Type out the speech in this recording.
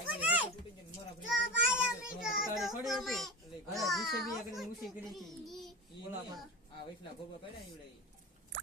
તારી થોડી હતી. અરે જેસીબી કરીને ઊંચી કરી હતી. ઓલા પણ. આ વચલા ગોબા પડ્યા ને ઈવડે.